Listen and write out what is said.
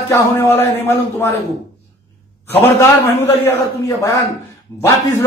क्या होने वाला है नहीं मालूम तुम्हारे को। खबरदार महमूद अली, अगर तुम ये बयान वापिस।